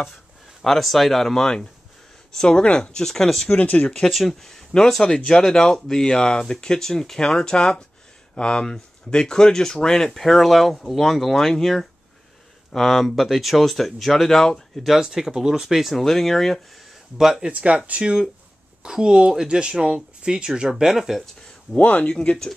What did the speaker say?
Out of sight, out of mind. So we're going to just kind of scoot into your kitchen. Notice how they jutted out the kitchen countertop. They could have just ran it parallel along the line here, but they chose to jut it out. It does take up a little space in the living area, but it's got two cool additional features or benefits. One, you can get to